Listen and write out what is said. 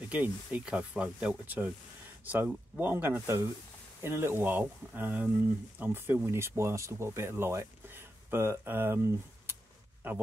Again, EcoFlow Delta 2. So what I'm going to do in a little while, I'm filming this while I've still got a bit of light, but I've